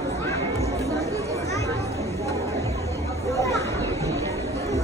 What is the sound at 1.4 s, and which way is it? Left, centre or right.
Chatter, centre.